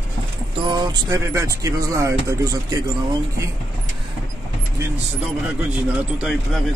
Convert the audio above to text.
To 4 beczki rozlałem tego rzadkiego na łąki, więc dobra godzina. A tutaj prawie